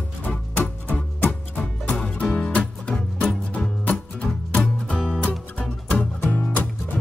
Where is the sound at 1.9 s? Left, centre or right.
Centre.